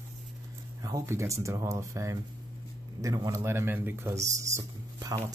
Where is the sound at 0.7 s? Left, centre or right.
Centre.